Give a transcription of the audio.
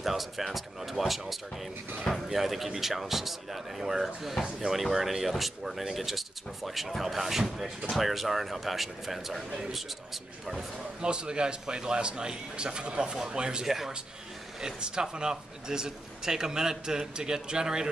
Thousand fans coming out to watch an All-Star game. Yeah, I think you'd be challenged to see that anywhere, anywhere in any other sport. And I think it's a reflection of how passionate the players are and how passionate the fans are. And it was just awesome to be part of. Most of the guys played last night, except for the Buffalo players, of course. It's tough enough. Does it take a minute to get generators?